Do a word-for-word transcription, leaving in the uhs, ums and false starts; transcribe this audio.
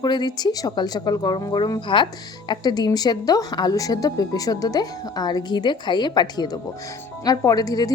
করে দিচ্ছি। সকাল সকাল গরম গরম ভাত, একটা ডিম সেদ্ধ, আলু সেদ্ধ, পেঁপে সেদ্ধ দিয়ে আর ঘি দিয়ে খাইয়ে পাঠিয়ে দেবো। আর পরে ধীরে ধীরে।